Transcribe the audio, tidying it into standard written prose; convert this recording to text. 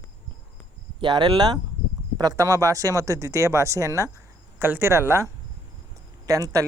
ಯಾರೆಲ್ಲ ಪ್ರಥಮ ಭಾಷೆ ಮತ್ತು ದ್ವಿತೀಯ ಭಾಷೆಯನ್ನು ಕಲ್ತಿರಲ್ಲ 10th.